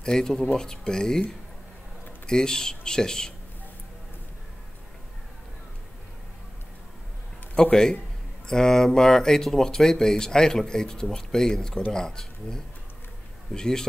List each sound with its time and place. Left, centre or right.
0.0 s speech: centre
2.2 s speech: centre
7.7 s speech: centre